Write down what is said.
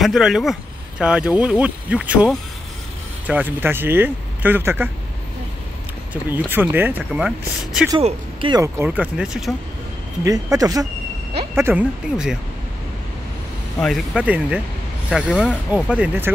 반대로 하려고? 자, 이제 5, 5, 6초. 자, 준비 다시. 저기서부터 할까? 네. 저기 6초인데, 잠깐만. 7초 깨기 어려울 것 같은데, 7초? 준비. 배터리 없어? 네? 배터리 없나? 땡겨보세요. 아, 이 새끼 배터리 있는데. 자, 그러면, 배터리 있는데.